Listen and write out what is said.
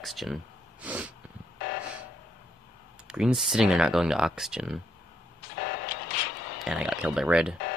Oxygen. Green's sitting there not going to oxygen. And I got killed by red.